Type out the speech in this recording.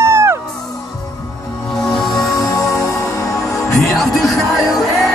Я вдыхаю.